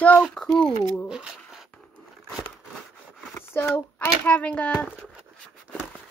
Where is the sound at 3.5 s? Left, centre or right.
Left.